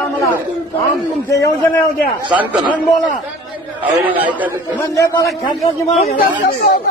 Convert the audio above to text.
आम्हाला आम तुमच्या योजना येऊ द्या. सांगतो ना. मग बोला. अहो, मग ऐकायचं. म्हणजे मला खात्याची माग.